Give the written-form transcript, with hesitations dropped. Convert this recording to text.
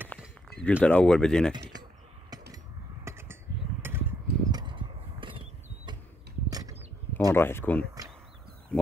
الجزء الأول بدينا فيه. هون راح تكون.